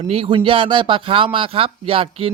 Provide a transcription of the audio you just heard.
วันนี้คุณย่าได้ปลาขาวมาครับ อยากกิน